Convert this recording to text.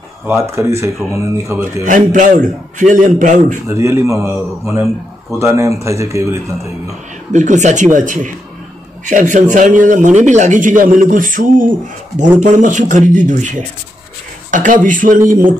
વાત કરી શક્યો, મને નહીં ખબર કે. I am proud, really I am proud. રિયલીમાં મને એમ પોતાને એમ થાય છે કે એવી રીતના થઈ ગયો. બિલકુલ સાચી વાત છે સાહેબ. સંસારની અંદર મને બી લાગે છે કે અમે લોકો શું ભોળપણમાં શું કરી દીધું છે. આખા વિશ્વની.